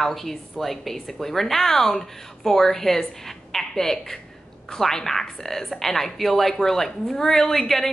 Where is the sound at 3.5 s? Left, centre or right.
Centre.